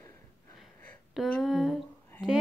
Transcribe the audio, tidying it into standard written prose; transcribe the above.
4.